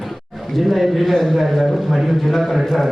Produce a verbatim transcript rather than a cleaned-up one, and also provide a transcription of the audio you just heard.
జిల్లా ఎన్నికల అధికారి గారు మరియు జిల్లా కలెక్టర్.